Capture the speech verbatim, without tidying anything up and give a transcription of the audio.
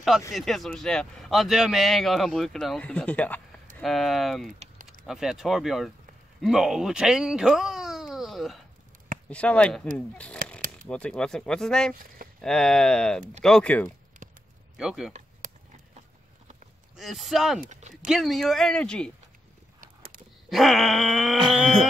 Alltid det som skjer. Han dør med en gang han bruker den ultimate. Yeah. Um, han flere Torbjørn. Molten Core! You sound like mm, what's it, what's it, what's his name? Uh, Goku. Goku. Uh, Son, give me your energy.